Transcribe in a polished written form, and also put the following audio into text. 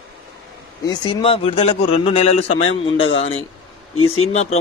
ఈ సినిమా విడుదలకు 2 నెలలు సమయం ఉండగానే ఈ సినిమా.